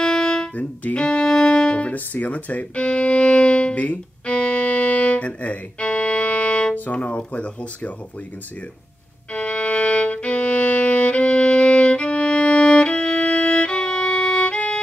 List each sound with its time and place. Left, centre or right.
0.0 s music: centre
2.0 s speech: left
2.7 s violin: left
4.4 s music: left
9.3 s violin: left